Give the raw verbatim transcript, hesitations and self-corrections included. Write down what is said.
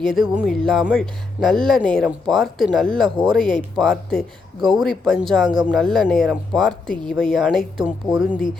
எதுவும் இல்லாமல் நல்ல நேரம் பார்த்து, நல்ல ஹோரையை பார்த்து, கௌரி பஞ்சாங்கம் நல்ல நேரம் பார்த்து இவை அனைத்தும் பொருந்தி.